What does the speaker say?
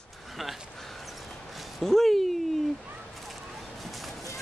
Whee!